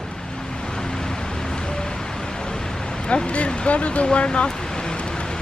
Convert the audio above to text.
I did go to the one off.